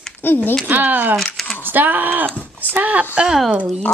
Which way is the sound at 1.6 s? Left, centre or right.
Right.